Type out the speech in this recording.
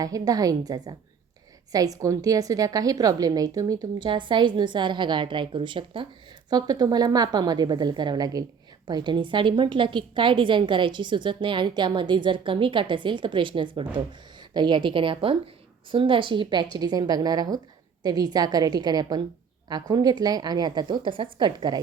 आहे 10 इंचाचा. साईज कोणतीही असू द्या, काही प्रॉब्लेम नाही. तुम्ही तुमच्या साईजनुसार हा गळा ट्राय करू शकता. फक्त तुम्हाला मापामध्ये बदल करावा लागेल. पैठणी साडी म्हटलं की काय डिझाईन करायची सुचत नाही आणि त्यामध्ये जर कमी काठ असेल तर प्रश्नच पडतो. तर या ठिकाणी आपण सुंदर अशी ही पॅचची डिझाईन बघणार आहोत. तर व्हीचा आकार या ठिकाणी आपण आखून घेतला आहे आणि आता तो तसाच कट करायचा.